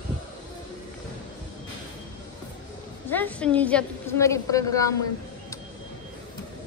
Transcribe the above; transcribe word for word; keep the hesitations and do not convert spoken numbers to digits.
Жаль, что нельзя тут посмотреть программы.